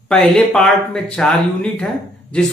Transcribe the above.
पहले पार्ट में 4 यूनिट है, जिसको